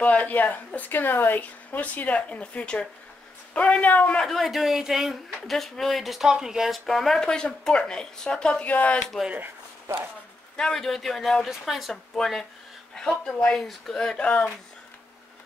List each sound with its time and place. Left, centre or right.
0.0 s speech: left
4.3 s a woman's voice: centre; by 9.0 s left
10.5 s a woman's voice: centre
14.2 s speech: left